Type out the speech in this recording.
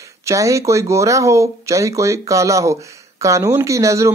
चाहे कोई गोरा हो, चाहे कोई काला हो, कानून की नज़रों।